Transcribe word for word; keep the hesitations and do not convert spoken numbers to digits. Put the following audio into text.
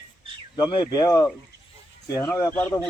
ગમે ભે ભેનો વેપાર તો હું.